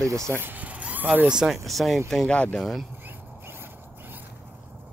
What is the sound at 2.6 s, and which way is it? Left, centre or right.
Speech, centre.